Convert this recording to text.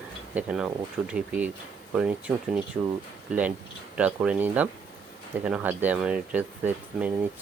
দেখে নাও, উঁচু ঢিপি করে নিচ্ছি, উঁচু নিচু ল্যান্ডটা করে নিলাম। দেখে নাও, হাত দিয়ে আমি মেরে নিচ্ছি।